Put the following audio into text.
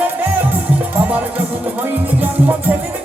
ঢেউ। বাবার যখন হয়নি জন্ম, ছেলের।